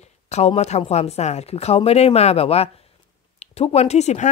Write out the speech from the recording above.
เขามาทำความสะอาดคือเขาไม่ได้มาแบบว่า ทุกวันที่